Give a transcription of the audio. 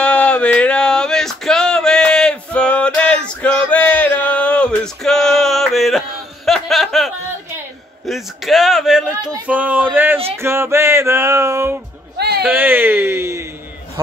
Coming home, it's coming, Foden's coming home, it's coming home. It's coming, little Foden's coming home. Hey!